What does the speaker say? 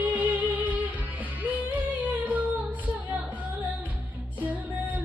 မင်းရဲ့ဘဝရှောက်ရလမ်းချမ်းသာ။